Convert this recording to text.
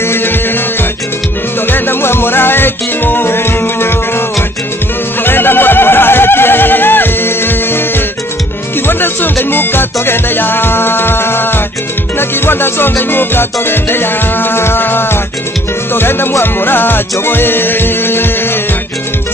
Togende mwamura ekimo. Togende mwamura epia. Kirwanda songa imuka togende ya. Na Kirwanda songa imuka togende ya. Togende mwamura chogoe.